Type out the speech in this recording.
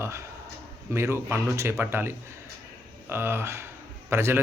మీరు పనులు చేపట్టాలి. ప్రజల.